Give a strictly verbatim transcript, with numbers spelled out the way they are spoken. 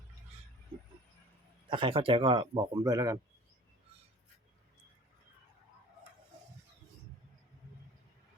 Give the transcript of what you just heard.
ถ้าใครเข้าใจก็บอกผมด้วยแล้วกัน